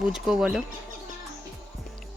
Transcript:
বুঝবো বলো?